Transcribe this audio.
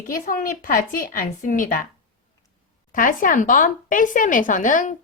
성립하지 않습니다. 다시 한번 뺄셈에서는